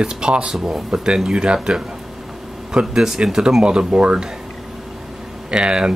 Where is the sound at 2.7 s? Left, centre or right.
Centre.